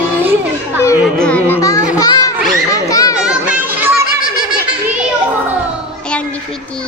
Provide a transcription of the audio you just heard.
Yang di video.